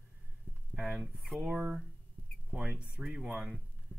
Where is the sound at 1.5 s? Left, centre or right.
Right.